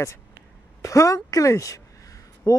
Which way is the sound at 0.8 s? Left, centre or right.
Left.